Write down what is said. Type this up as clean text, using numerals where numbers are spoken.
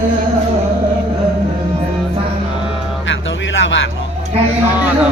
อ่างตัวมีเวลาว่างเนาะ นอน